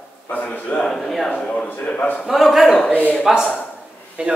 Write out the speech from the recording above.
Pasa en la ciudad, en la ciudad de Buenos Aires pasa. No, claro, pasa.